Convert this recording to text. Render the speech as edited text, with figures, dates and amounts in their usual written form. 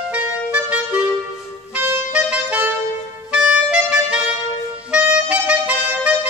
(no speech)